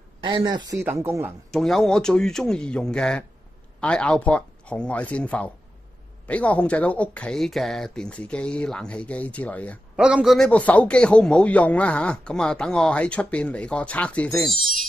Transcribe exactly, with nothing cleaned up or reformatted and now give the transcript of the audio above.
N F C 等功能，仲有我最中意用嘅 I R Port 紅外線埠，俾我控制到屋企嘅電視機、冷氣機之類嘅。好啦，咁佢呢部手機好唔好用啦吓？咁啊，等我喺出邊嚟個測試先。